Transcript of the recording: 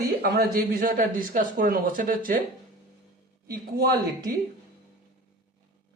আমরা যে বিষয়টা ডিসকাস করে নেবো সেটা হচ্ছে ইকুয়ালিটি।